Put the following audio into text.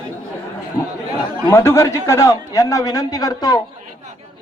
मधुकरजी कदम यांना विनंती करतो.